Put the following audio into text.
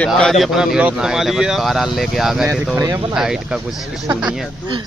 जी अपना ब्लॉग कमा लिए। कार लेके आ गए थे तो लाइट का कुछ इशू नहीं है।